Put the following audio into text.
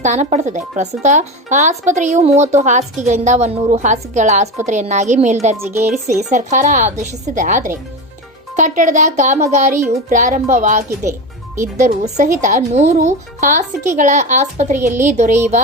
ಸ್ಥಾನ ಪಡೆದಿದೆ. ಪ್ರಸ್ತುತ ಆಸ್ಪತ್ರೆಯು 30 ಹಾಸಿಗೆಗಳಿಂದ 100 ಹಾಸಿಗೆಗಳ ಆಸ್ಪತ್ರೆಯನ್ನಾಗಿ ಮೇಲ್ದರ್ಜೆಗೆ ಏರಿಸಿ ಸರ್ಕಾರ ಆದೇಶಿಸಿದೆ. ಆದರೆ ಕಟ್ಟಡದ ಕಾಮಗಾರಿಯು ಪ್ರಾರಂಭವಾಗಿದೆ ಇದ್ದರೂ ಸಹಿತ 100 ಹಾಸಿಗೆಗಳ ಆಸ್ಪತ್ರೆಯಲ್ಲಿ ದೊರೆಯುವ.